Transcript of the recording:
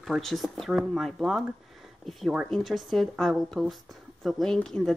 Purchased through my blog. If you are interested, I will post the link in the